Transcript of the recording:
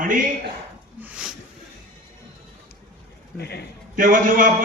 आणि तेव्हा जेव्हा आपण